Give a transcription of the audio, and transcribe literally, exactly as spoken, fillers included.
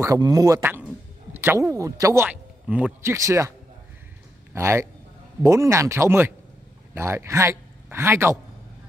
Không mua tặng cháu cháu gọi một chiếc xe. Đấy, bốn nghìn sáu mươi. Đấy, hai hai cầu.